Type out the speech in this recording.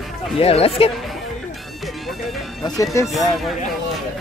Yeah, let's get this.